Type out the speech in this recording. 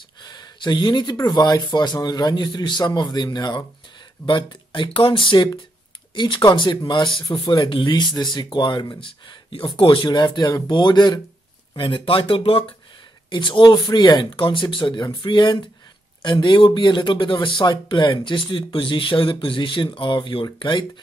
So you need to provide for us, and I'll run you through some of them now, but a concept, each concept must fulfill at least these requirements. Of course, you'll have to have a border and a title block. It's all freehand. Concepts are done freehand. And there will be a little bit of a site plan just to show the position of your gate.